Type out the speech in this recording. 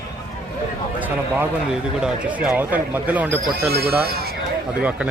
చాలా బాగుంది. ఇది కూడా వచ్చేసి అవతల మధ్యలో ఉండే పొట్టేళ్ళు కూడా అదిగో అక్కడ.